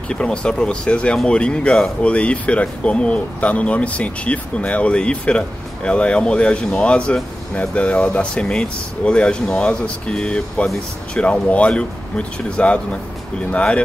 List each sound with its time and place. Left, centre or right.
0.1 s speech: centre